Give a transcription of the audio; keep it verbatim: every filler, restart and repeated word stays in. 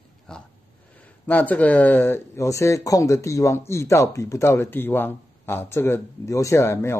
啊。那这个有些空的地方，遇到比不到的地方啊，这个留下来没有。